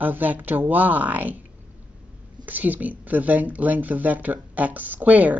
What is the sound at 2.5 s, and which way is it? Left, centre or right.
Speech, right.